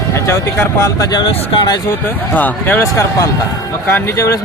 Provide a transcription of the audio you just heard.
ह्याच्यावरती करपा आलता, ज्यावेळेस काढायचं होतं त्यावेळेस करपा आलता. मग काढणीच्या वेळेस.